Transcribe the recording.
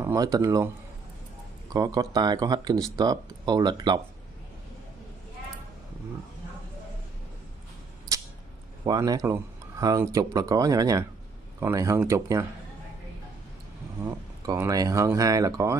Mới tinh luôn. Có cốt tay, có hacking stop, ô lịch lọc. Quá nát luôn. Hơn chục là có nha cả nhà. Con này hơn chục nha. Đó. Còn này hơn hai là có.